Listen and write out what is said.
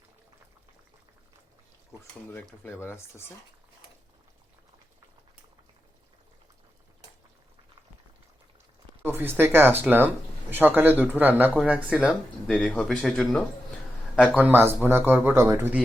খুব সুন্দর একটা ফ্লেভার আসতেছে। অফিস থেকে আসলাম, সকালে দুটো রান্না করে রাখছিলাম, দেরি হবে সেজন্য। এখন মাছ ভুনা করব টমেটো দিয়ে।